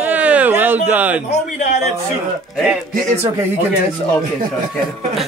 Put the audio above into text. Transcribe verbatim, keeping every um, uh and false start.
Hey, well done. Homie not at soup. He, it's okay. He can okay, take okay, okay.